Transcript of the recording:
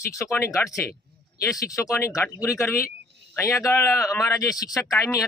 શિક્ષકોની ઘટ છે, એ શિક્ષકોની ઘટ પૂરી કરવી. અહીંયા આગળ અમારા જે શિક્ષક કાયમી.